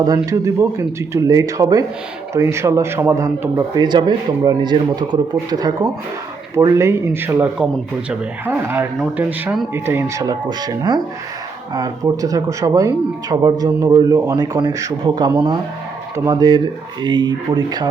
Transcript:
সমাধানটিও দিব, কিন্তু একটু লেট হবে। তো ইনশাল্লাহ সমাধান তোমরা পেয়ে যাবে। তোমরা নিজের মতো করে পড়তে থাকো, পড়লেই ইনশাল্লাহ কমন পড়ে যাবে। হ্যাঁ, আর নো টেনশান, এটাই ইনশাল্লাহ কোশ্চেন। হ্যাঁ, আর পড়তে থাকো সবাই। সবার জন্য রইল অনেক অনেক শুভ কামনা তোমাদের এই পরীক্ষা।